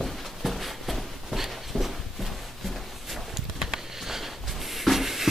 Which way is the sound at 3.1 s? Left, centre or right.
Centre.